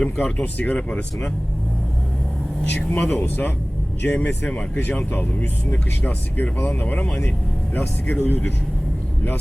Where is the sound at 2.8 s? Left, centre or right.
Left.